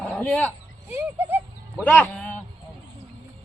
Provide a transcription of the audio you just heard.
લે. બધા.